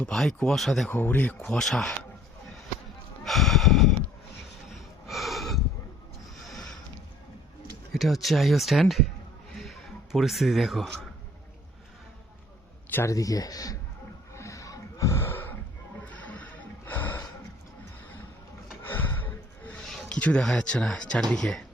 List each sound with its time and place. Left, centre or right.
0.0 s speech: centre
0.9 s speech: left; by 1.9 s centre
3.2 s snort: centre
5.0 s snort: centre
6.4 s a sound: centre
7.9 s speech: centre
9.6 s a sound: centre
13.1 s speech: left
14.3 s gasp: left
16.0 s music: left
18.8 s gasp: left
19.9 s a sound: centre
20.1 s a sound: centre
20.4 s speech: centre